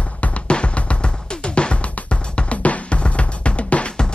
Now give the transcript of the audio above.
(no speech)